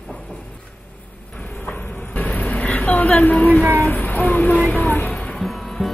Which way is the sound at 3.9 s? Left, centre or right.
Left.